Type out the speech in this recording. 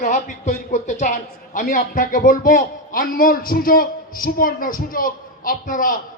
হাফিজ তৈরি করতে চান, আমি আপনাকে বলবো আনমোল সুযোগ, সুবর্ণ সুযোগ, আপনারা।